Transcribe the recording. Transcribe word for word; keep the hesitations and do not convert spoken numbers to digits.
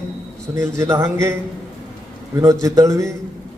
Sunilji लहांगे, Binodji Dalvi.